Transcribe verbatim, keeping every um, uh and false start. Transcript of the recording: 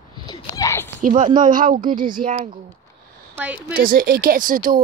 Yes! Yeah, but no, how good is the angle? Wait, move. Does it? It gets the door.